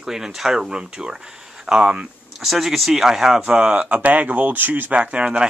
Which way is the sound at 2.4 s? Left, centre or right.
Centre.